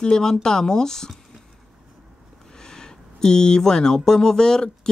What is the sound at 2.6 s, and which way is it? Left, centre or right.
Speech, centre.